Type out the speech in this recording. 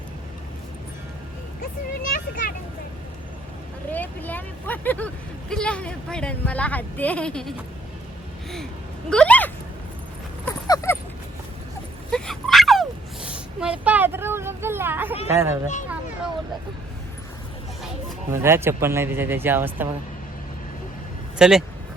अरे पिल्ल्या, मी पडन, मला हात दे गोल्या. माझ्या पायात रवलं पिल्ल्या. काय झालं? थांब, रवलं. बघा, चप्पल नाही तिच्या, त्याची अवस्था बघा. चले.